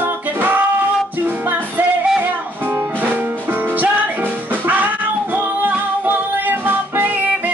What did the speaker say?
Talking all to myself. Johnny, I wanna hear my baby.